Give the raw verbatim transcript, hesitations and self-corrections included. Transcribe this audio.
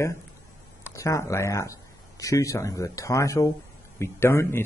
Chart layout, choose something with a title. We don't need